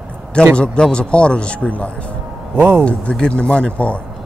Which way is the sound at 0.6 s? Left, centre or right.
Centre.